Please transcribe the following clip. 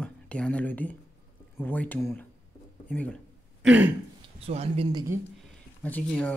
ཏེ་ཨ་ནཱ་ལུ་འདི་ཝའིཊ་འོང་ལགས། ཨིན་མས་ག་ལགས། སོ་ཨ་ནི་འབད་ནི་འདི་གིས་ང་བཅས་ཀྱིས་